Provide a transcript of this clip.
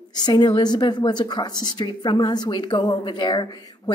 St. Elizabeth was across the street from us. We'd go over there.